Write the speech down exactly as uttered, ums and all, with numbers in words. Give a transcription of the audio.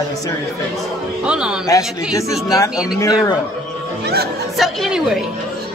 Serious face. Hold on, man. Ashley, this is not a mirror. So anyway.